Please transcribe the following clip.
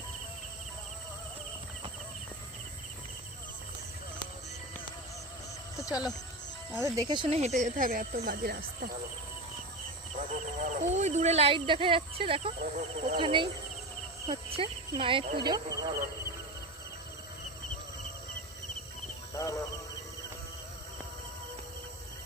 তো চলো, আমাদের দেখে শুনে হেঁটে যেতে হবে, এত বাজে রাস্তা। ওই দূরে লাইট দেখা যাচ্ছে, দেখো ওখানেই হচ্ছে মায়ের পুজো।